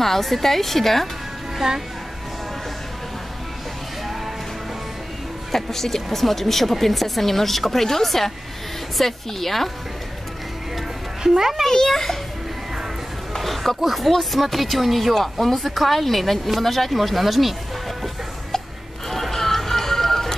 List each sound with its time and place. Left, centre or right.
0.0 s speech: centre
1.6 s a child's voice: centre
5.5 s speech: centre
11.2 s a child's voice: centre
11.7 s speech: centre
13.4 s music: centre
13.8 s speech: centre
19.0 s music: centre